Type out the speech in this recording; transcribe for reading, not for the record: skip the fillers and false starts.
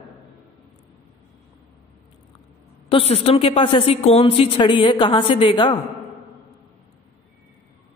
तो सिस्टम के पास ऐसी कौन सी छड़ी है, कहां से देगा?